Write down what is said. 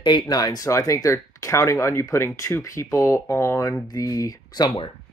8, 9. So I think they're counting on you putting 2 people on the somewhere.